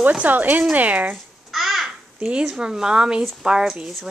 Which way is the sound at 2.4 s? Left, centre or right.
Centre.